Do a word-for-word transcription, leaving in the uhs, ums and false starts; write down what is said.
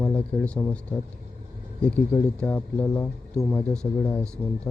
मला खेळ समजतात. एकीकडे त्या आपल्याला तू माझं सगळं आहेस म्हणतात.